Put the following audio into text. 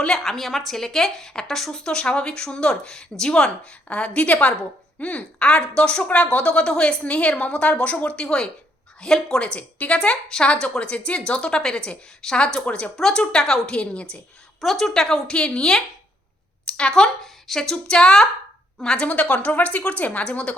করলে আমি আমার ছেলেকে একটা সুস্থ, স্বাভাবিক, সুন্দর জীবন দিতে পারবো। আর দর্শকরা গদগদ হয়ে স্নেহের মমতার বশবর্তী হয়ে হেল্প করেছে, ঠিক আছে, সাহায্য করেছে, যে যতটা পেরেছে সাহায্য করেছে, প্রচুর টাকা উঠিয়ে নিয়েছে, প্রচুর টাকা উঠিয়ে নিয়ে এখন সে চুপচাপ মাঝে মধ্যে কন্ট্রোভার্সি করছে, মাঝে মধ্যে।